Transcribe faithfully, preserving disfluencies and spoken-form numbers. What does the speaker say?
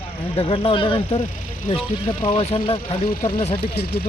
आणि दगड लावल्यानंतर एस टीतल्या प्रवाशांना खाली उतरण्यासाठी खिडकीतून.